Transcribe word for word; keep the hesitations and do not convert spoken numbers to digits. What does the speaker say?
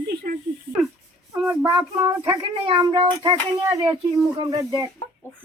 আমার বাপ মাও থাকে নাই, আমরাও থাকে না, আর এসির মুখ আমরা দেখ।